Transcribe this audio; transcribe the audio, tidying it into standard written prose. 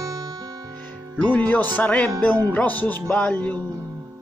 Luglio sarebbe un grosso sbaglio.